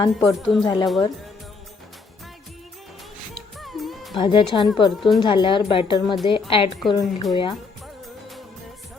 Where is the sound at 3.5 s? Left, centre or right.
Centre.